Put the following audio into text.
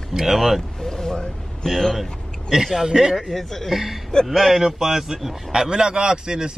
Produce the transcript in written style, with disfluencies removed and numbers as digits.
Yeah, man. Yeah, man. Yeah, man. Line up and sitting. I mean, I go ask you.